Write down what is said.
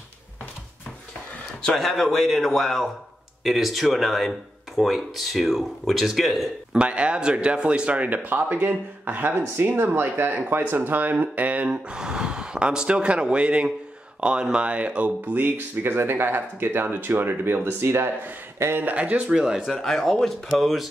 So I haven't weighed in a while. It is 209.2, which is good. My abs are definitely starting to pop again. I haven't seen them like that in quite some time, and I'm still kind of waiting on my obliques because I think I have to get down to 200 to be able to see that. And I just realized that I always pose.